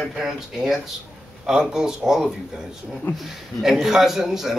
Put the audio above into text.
Grandparents, aunts, uncles, all of you guys, and cousins and